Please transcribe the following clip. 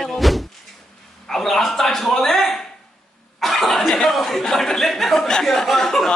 अब रास्ता छोड़ दे।